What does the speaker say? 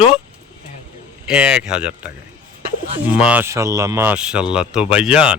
1000 টাকায়। মাশাল্লাহ মাশাল্লাহ। তো ভাইজান।